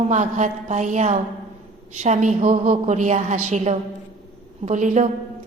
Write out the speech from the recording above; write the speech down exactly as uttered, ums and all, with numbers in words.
আঘাত পাইয়াও স্বামী হো হো করিয়া হাসিল, বলিল।